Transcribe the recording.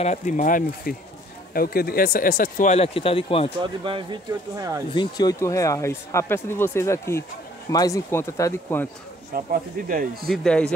Barato demais, meu filho. É o que eu, essa toalha aqui tá de quanto? Só de banho R$ 28. R$ 28. A peça de vocês aqui, mais em conta, tá de quanto? Tá a partir de 10. De 10.